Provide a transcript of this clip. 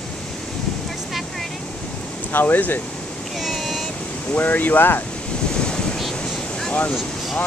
Horseback riding. How is it? Good. Where are you at? Beach. On the beach.